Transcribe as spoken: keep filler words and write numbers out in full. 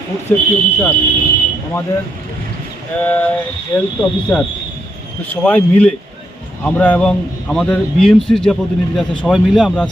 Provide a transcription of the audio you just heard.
Food safety officer, আমাদের health officer, তো সবাই মিলে আমরা এবং আমাদের বিএমসির যে প্রতিনিধি আছে, সবাই মিলে আমরা।